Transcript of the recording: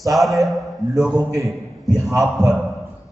सारे लोगों के बिहाफ पर।